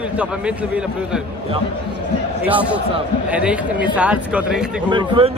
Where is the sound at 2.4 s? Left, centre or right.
Centre.